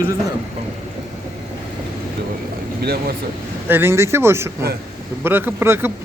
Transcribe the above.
Tamam. Bilen varsa. Elindeki boşluk mu? Evet. Bırakıp bırakıp.